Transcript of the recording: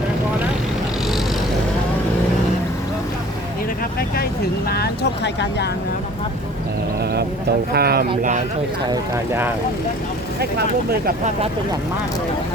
นี่นะครับใกล้ๆถึงร้านโชคชัยการยางแล้วนะครับ ครับตรงข้ามร้านโชคชัยการยาง ให้ความร่วมมือกับภาครัฐเป็นอย่างมากเลยนะครับ